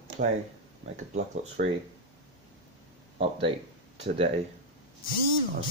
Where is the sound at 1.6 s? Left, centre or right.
Right.